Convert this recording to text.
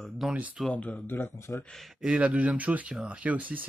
dans l'histoire de la console. Et la deuxième chose qui m'a marqué aussi, c'est